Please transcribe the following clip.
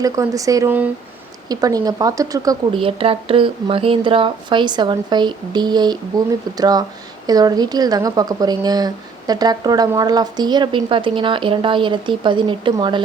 வந்து சேரும். இப்போ நீங்கள் பார்த்துட்ருக்கக்கூடிய tractor Mahindra 575 DI Bhoomiputra. இதோட டீட்டெயில் தாங்க பார்க்க போகிறீங்க. இந்த டிராக்டரோட model of the year அப்படின்னு பார்த்தீங்கன்னா 2018 மாடல்.